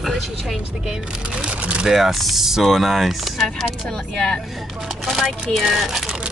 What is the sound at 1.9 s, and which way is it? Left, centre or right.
Speech, centre.